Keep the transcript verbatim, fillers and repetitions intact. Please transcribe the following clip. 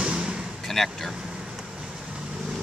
connector.